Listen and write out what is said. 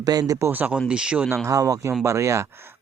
Depende po sa kondisyon ng hawak yung barya.